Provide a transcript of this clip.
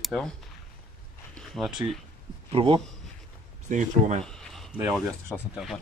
Teo. Znači, prvo, snimi prvo mene, da ja objasnim šta sam teo. Znači,